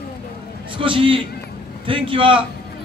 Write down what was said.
少し天気は。